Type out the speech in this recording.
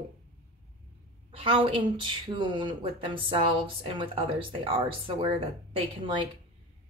how in tune with themselves and with others they are, so where that they can like